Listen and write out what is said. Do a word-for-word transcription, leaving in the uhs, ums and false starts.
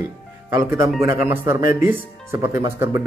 Kalau kita menggunakan masker medis seperti masker bedah,